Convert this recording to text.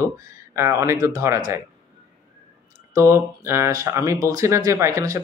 অনেক দূর ধরা যায়। তো আমি বলছি না যে পায়খানার সাথে।